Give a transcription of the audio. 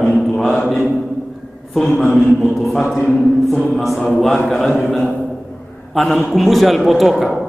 Min turabin thumma min nutfatin thumma sawwaka rajula, anamkumbusha alipotoka.